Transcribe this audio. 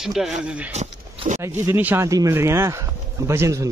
इतनी शांति मिल रही है ना भजन सुन।